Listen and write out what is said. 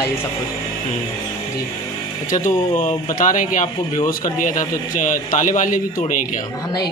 ये सब कुछ। जी। अच्छा, तो बता रहे हैं कि आपको बेहोश कर दिया था, तो ताले वाले भी तोड़े हैं क्या? हाँ नहीं।